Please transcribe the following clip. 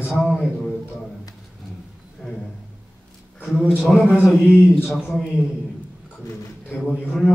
상황에 놓였던. 예. 저는 그래서 이 작품이 그 대본이 훌륭.